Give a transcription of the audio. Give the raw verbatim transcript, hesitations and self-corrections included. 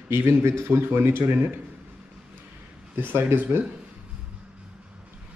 even with full furniture in it. This side as well.